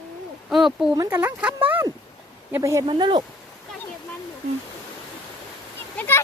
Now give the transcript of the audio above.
เออ ปูมันกำลังทำบ้าน อย่าไปเห็นมันนะลูก ก็เห็นมันอยู่ แล้วก็